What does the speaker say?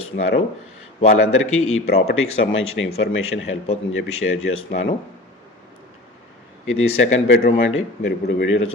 చేస్తున్నారో వాళ్ళందరికీ ఈ ప్రాపర్టీకి సంబంధించిన ఇన్ఫర్మేషన్ హెల్ప్ అవుతుందని చెప్పి షేర్ చేస్తున్నాను. ఇది సెకండ్ బెడ్రూమ్ అండి. మీరు ఇప్పుడు వీడియోలో.